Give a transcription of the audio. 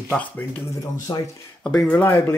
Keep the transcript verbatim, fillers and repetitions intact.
Bath being delivered on site. I've been reliably